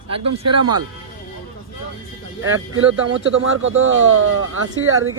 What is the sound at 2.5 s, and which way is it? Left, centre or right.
Speech, right.